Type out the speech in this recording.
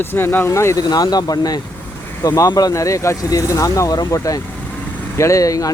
என்ன ஆகும்னா, இதுக்கு நான் தான் பண்ணேன், இப்போ மாம்பழம் நிறைய காய்ச்சது, இதுக்கு நான் தான் உரம் போட்டேன், இலைய எங்கள்.